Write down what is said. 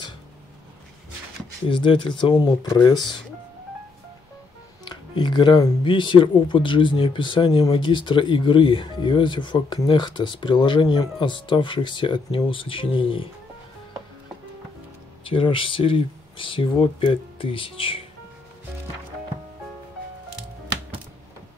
Издательство Ома Пресс. Игра в бисер. Опыт жизнеописания магистра игры Иосифа Кнехта с приложением оставшихся от него сочинений. Тираж серии всего 5000.